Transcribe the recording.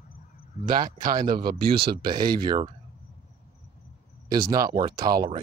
That kind of abusive behavior is not worth tolerating.